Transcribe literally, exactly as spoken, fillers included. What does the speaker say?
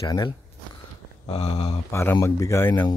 Channel uh, para magbigay ng